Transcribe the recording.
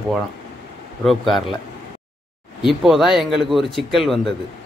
போனோம் ரோப் காரில். இப்போதான் எங்களுக்கு ஒரு சிக்கல் வந்தது.